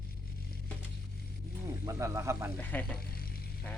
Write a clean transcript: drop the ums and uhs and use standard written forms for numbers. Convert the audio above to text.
หมดแล้วเหรอครับมัน